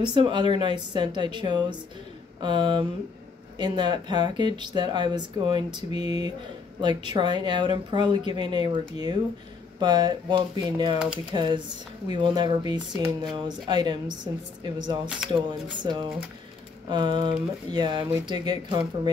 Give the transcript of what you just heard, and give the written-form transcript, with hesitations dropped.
There's some other nice scent I chose in that package that I was going to be like trying out and probably giving a review, but won't be now because we will never be seeing those items since it was all stolen. So yeah, and we did get confirmation.